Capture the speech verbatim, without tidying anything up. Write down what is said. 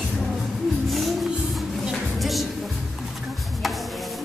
Держи.